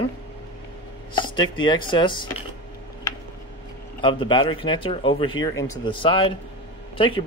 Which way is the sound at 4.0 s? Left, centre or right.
Centre.